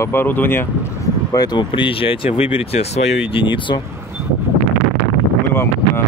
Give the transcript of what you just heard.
Оборудования. Поэтому приезжайте, выберите свою единицу. Мы вам